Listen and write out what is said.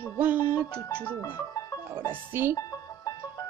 Chuchurúa. Ahora sí.